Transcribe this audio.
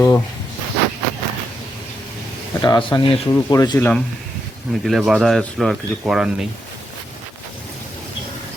তো একটা আশা নিয়ে শুরু করেছিলাম, মিডিলে বাধা আসলো, আর কিছু করার নেই।